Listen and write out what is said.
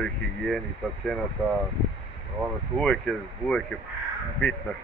Higijeni pacijenata, ono, uvek je bitna.